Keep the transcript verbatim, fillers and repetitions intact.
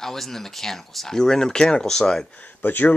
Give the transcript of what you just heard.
I was in the mechanical side. You were in the mechanical side, but you're